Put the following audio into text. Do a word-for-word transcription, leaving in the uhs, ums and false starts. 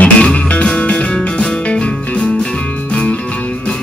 (no speech)